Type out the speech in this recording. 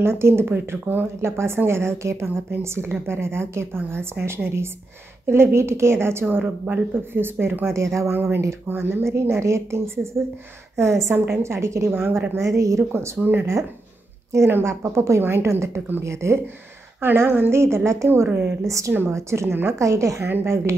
எல்லாம் தீர்ந்து போயிட்டுருக்கும். இல்லை பசங்க ஏதாவது கேட்பாங்க, பென்சில் ரப்பர் ஏதாவது கேட்பாங்க, ஸ்டேஷ்னரிஸ், இல்லை வீட்டுக்கே ஏதாச்சும் ஒரு பல்பு ஃப்யூஸ் போயிருக்கும், அது எதாவது வாங்க வேண்டியிருக்கும். அந்த மாதிரி நிறைய திங்ஸஸ்ஸு சம்டைம்ஸ் அடிக்கடி வாங்குகிற மாதிரி இருக்கும் சூழ்நிலை. இது நம்ம அப்பப்போ போய் வாங்கிட்டு வந்துட்டு இருக்க முடியாது. ஆனால் வந்து இது எல்லாத்தையும் ஒரு லிஸ்ட்டு நம்ம வச்சுருந்தோம்னா கையில் ஹேண்ட்பேக்லேயே.